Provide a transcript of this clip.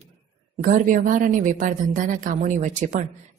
ઘર વ્યવહાર અને વેપાર ધંધાના કામોની વચ્ચે પણ.